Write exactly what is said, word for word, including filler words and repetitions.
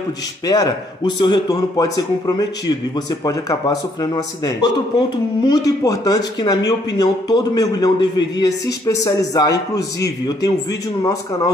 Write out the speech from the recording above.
De espera, o seu retorno pode ser comprometido e você pode acabar sofrendo um acidente. Outro ponto muito importante que, na minha opinião, todo mergulhão deveria se especializar, inclusive eu tenho um vídeo no nosso canal.